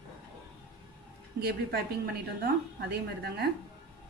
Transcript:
இங்கே எப்படி பைப்பிங் பண்ணிட்டு வந்தோம் அதே மாதிரி தாங்க.